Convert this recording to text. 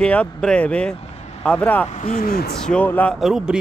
Che a breve avrà inizio la rubrica.